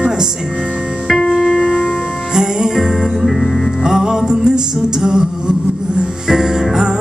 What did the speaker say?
Blessing. Hang all the mistletoe.